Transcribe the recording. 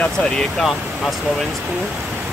Rieka na Slovensku.